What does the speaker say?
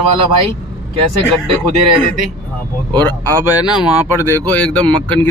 वाला भाई कैसे गड्ढे खुदे रहते थे, और अब है ना वहाँ पर देखो एकदम मक्खन की।